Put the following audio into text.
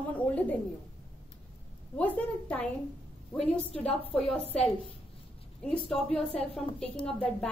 Someone older than you. Was there a time when you stood up for yourself and you stopped yourself from taking up that